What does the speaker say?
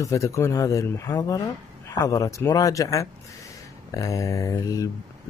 سوف تكون هذه المحاضرة محاضرة مراجعة.